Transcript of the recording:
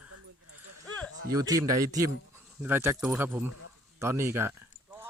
อยู่ทีมใดทีมละจักตัวครับผม ตอนนี้ก็